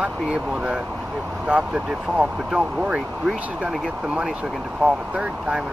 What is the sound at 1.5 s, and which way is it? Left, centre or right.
Speech, centre.